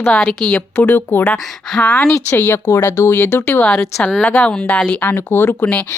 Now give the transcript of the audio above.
వారికి ఎప్పుడూ కూడా హాని చెయ్యకూడదు, ఎదుటివారు చల్లగా ఉండాలి అని కోరుకునే.